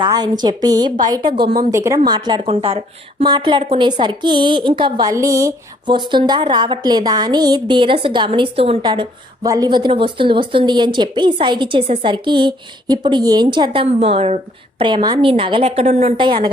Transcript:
అని చెప్పి బయట గుమ్మం దగ్గర మాట్లాడుకుంటారు. మాట్లాడుకునేసరికి ఇంకా వల్లి వస్తుందా రావట్లేదా అని ధీరస్ గమనిస్తూ ఉంటాడు. వల్లి వదిన వస్తుంది వస్తుంది అని చెప్పి సైగ చేసేసరికి ఇప్పుడు ఏం చేద్దాం ప్రేమ, నీ నగలు ఎక్కడుంటాయి అనగా.